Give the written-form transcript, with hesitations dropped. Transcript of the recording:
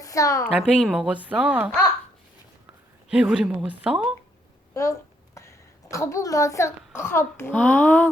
날팽이 먹었어? 아. 개구리 먹었어? 응. 거부 먹었어, 거부. 아.